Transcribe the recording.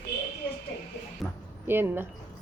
ಏನ?